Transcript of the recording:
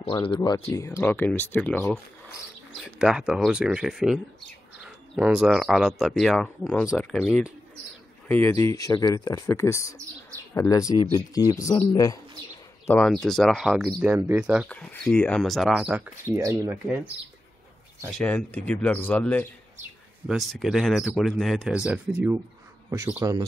وأنا دلوقتي راكن مستجل اهو تحت اهو زي ما شايفين، منظر على الطبيعة ومنظر جميل. هي دي شجرة الفكس الذي بتجيب ظلة، طبعا تزرعها قدام بيتك في مزرعتك في اي مكان عشان تجيب لك ظلة. بس كده هنا تكون نهاية هذا الفيديو، وشكرا.